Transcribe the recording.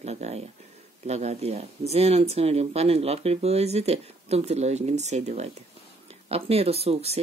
लगा दिया। زینن ژھٲنٛڈۍ یِم پنٕنۍ لۄکٕٹۍ بٲے زٕ تہِ، تِم تہِ لٲگِن سیٚدِ وتہِ۔ اپنے رسوخ سے۔